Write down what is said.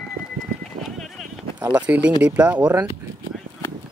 நல்ல ஃபீல்டிங் டீப்பில் ஒரு ரன்.